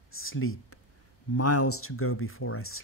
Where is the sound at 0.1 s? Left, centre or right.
Left.